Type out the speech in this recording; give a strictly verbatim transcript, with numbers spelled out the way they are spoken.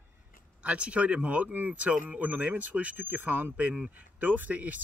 Als ich heute Morgen zum Unternehmensfrühstück gefahren bin, durfte ich